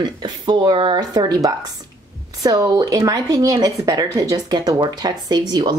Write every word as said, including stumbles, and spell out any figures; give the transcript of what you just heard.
for thirty bucks. So in my opinion, it's better to just get the Worktex. Saves you a